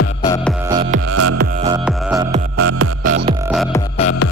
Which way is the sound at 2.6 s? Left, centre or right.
Right.